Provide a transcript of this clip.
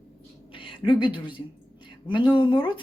Любі друзі, в минулому році